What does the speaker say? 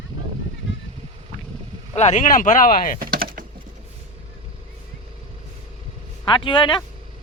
ઓલા રીંગણા ભરાવા હે. હાઠ્યું હે ને?